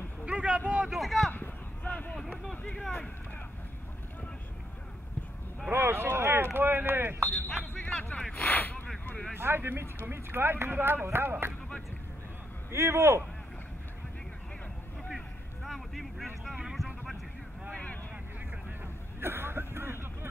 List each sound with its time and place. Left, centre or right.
0.2 s a sound: right
0.9 s speech: centre
1.3 s a sound: left
5.7 s speech: right
7.6 s a sound: left
9.4 s speech: right
12.7 s speech: right
15.0 s vehicle: centre
19.1 s speech: right
19.7 s vehicle: right